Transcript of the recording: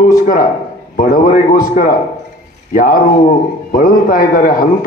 ಗೋಸ್ಕರ, ಬಡವರಿಗೋಸ್ಕರ, ಯಾರು ಬಳಲ್ತಾ ಇದ್ದಾರೆ ಅಂತ.